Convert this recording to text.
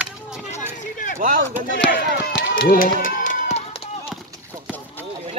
Wow, ganda pasa. Huli.